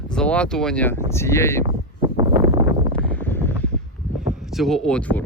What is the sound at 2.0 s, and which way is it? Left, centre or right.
Wind noise, centre.